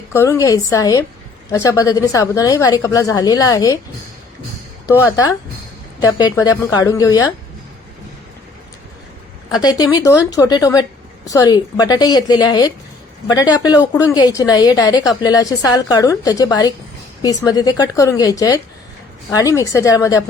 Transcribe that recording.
करून घ्यायचं आहे. अशा पद्धतीने साबुदाणाही बारीक आपला झालेला आहे. तो आता त्या प्लेटमध्ये आपण काढून घेऊया. आता इथे मी दोन छोटे बटाटे घेतलेले आहेत. बटाटे आपल्याला उकडून घ्यायचे नाहीये, डायरेक्ट आपल्याला असे साल काढून त्याचे बारीक पीसमध्ये ते कट करून घ्यायचे आहेत आणि मिक्सर जारमध्ये आपण.